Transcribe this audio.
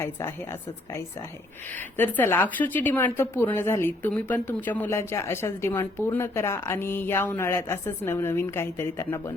खायचं आहे, असंच काहीसं आहे. तर चला, अक्षूची डिमांड तर पूर्ण झाली. तुम्ही पण तुमच्या मुलांच्या अशाच डिमांड पूर्ण करा आणि या उन्हाळ्यात असंच नवनवीन काहीतरी त्यांना बनवून.